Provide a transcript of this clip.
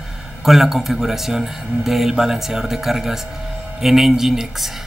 con la configuración del balanceador de cargas en Nginx.